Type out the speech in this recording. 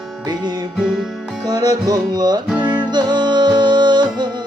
Beni bu karakollarda.